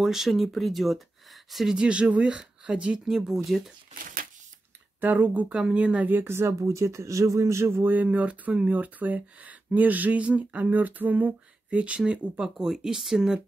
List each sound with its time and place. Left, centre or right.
0.0 s speech: centre
1.7 s speech: centre
3.1 s speech: centre
5.0 s speech: right
5.7 s speech: right
6.0 s speech: right
6.3 s speech: right
7.9 s speech: right
12.1 s speech: centre